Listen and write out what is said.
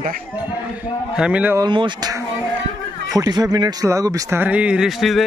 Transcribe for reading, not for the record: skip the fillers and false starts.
हामीलाई almost 45 minutes लाग्यो बिस्तारै रेस्ट लिँदै।